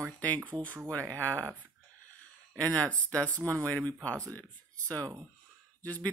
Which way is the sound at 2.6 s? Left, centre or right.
Left.